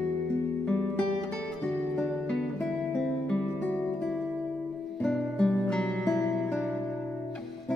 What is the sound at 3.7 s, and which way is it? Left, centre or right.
Music, left.